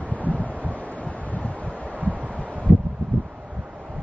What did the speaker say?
(no speech)